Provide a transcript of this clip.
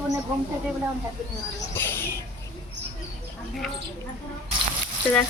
তো দেখো।